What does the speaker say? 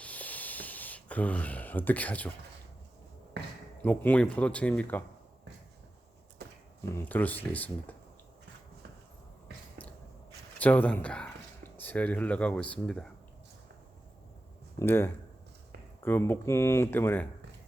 그걸 어떻게 하죠? 목구멍이 포도청입니까? 그럴 수도 있습니다. 좌우당간 세월이 흘러가고 있습니다. 네, 그 목구멍 때문에.